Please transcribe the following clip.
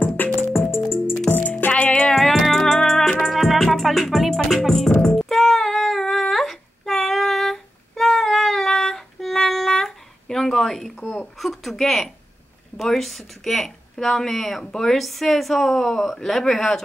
야야야야야야야야야야, 빨리 빨리 빨리 빨리. 라라라라라라 이런 거 있고 hook 두 개, verse 두 개, 그 다음에 verse에서 랩을 해야죠.